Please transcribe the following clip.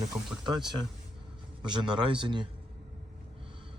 Комплектація вже на Ryzen.